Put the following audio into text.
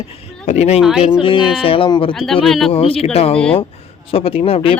பார்த்திங்கன்னா இங்கேருந்து சேலம் வரத்துக்கு ஒரு 2 ஹவர்ஸ் கிட்ட ஆகும். ஸோ பார்த்திங்கன்னா அப்படியே.